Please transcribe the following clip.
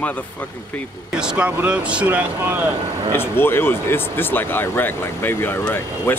Motherfucking people. Get squabbled up, shootouts, all that. It's war. It's this like Iraq, like baby Iraq. West.